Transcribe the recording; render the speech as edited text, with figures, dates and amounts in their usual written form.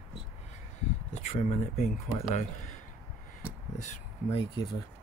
The trim and it being quite low, this may give a